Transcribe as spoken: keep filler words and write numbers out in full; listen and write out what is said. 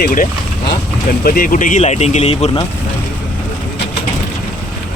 कुठे गणपती आहे कुठे की लाइटिंग केली ही पूर्ण?